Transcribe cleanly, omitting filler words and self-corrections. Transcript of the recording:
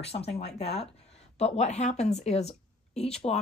Or something like that. But what happens is each block